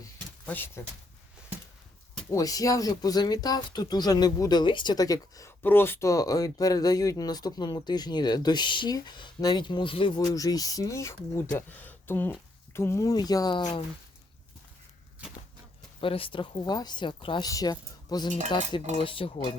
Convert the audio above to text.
Бачите? Ось, я вже позамітав, тут уже не буде листя, так як просто передають на наступному тижні дощі, навіть, можливо, вже і сніг буде. Тому я перестрахувався, краще позамітати було сьогодні.